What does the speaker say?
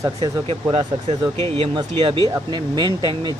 Success होके, पूरा success होके ये मछली अभी अपने मेन टैंक में।